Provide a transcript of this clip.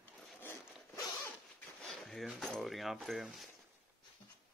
है। और यहाँ पे।